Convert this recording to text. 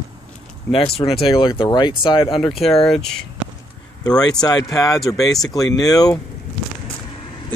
Next, we're going to take a look at the right side undercarriage. The right side pads are basically new.